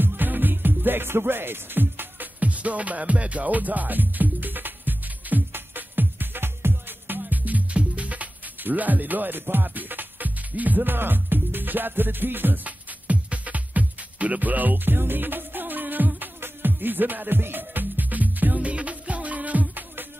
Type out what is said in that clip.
Dexter Red. Snowman Mega, hold tight. Lally, Lloyd, and Poppy. Easy now. Shout to the demons. With a blow. Tell me what's going on. Easy now the beat. Tell me what's going on.